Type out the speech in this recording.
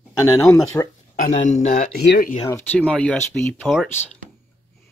And then on the and then here you have two more USB ports.